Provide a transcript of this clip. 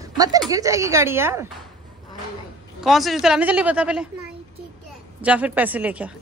मत कर, गिर जाएगी गाड़ी यार। कौन से जूते लाने चलिए बता पहले। जा फिर पैसे लेके आ।